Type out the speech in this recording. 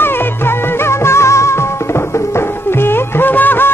चंद्रमा, देख वहाँ।